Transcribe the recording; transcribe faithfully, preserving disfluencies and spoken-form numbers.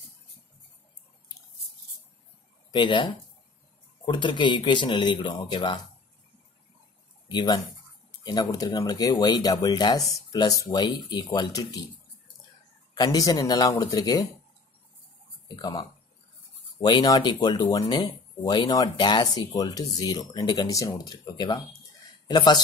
இப்போ இதை கொடுத்துருக்க ஈக்குவேஷன் எழுதிக்கிடுவோம், ஓகேவா? கிவன் என்ன கொடுத்துருக்கு நம்மளுக்கு? Y double dash plus y equal to t. Condition என்னெல்லாம் கொடுத்துருக்கு? Comma y naught equal to ஒன்று, y naught dash equal to zero, ரெண்டு கண்டிஷன் கொடுத்துருக்கு, ஓகேவா? இல்லை ஃபர்ஸ்ட்.